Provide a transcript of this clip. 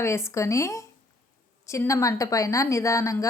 వేసుకొని చిన్న మంట పైన నిదానంగా.